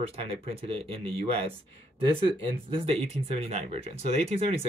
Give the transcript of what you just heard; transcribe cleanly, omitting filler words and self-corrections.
First time they printed it in the U.S. This is the 1879 version. So the 1876